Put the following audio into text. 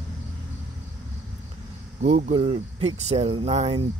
Google Pixel 9.